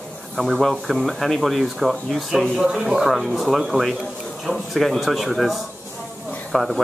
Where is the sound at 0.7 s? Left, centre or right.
Centre.